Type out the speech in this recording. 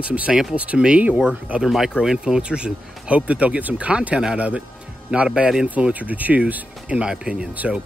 Some samples to me or other micro influencers and hope that they'll get some content out of it. Not a bad influencer to choose, in my opinion. So.